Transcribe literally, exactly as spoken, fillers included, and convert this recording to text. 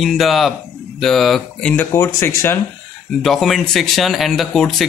In the, the in the code section, document section and the code section.